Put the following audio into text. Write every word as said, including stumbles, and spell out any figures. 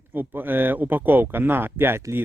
Упаковка на п'ять літрів.